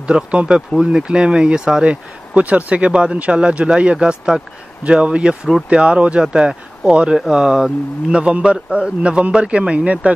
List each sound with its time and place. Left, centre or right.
0.0 s speech: right
1.9 s speech: right